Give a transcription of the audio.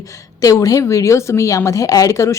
तेवढे व्हिडिओज तुम्ही यामध्ये ॲड करू.